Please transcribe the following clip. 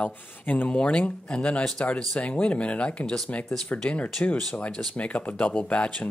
In the morning, and then I started saying, wait a minute, I can just make this for dinner too. So I just make up a double batch in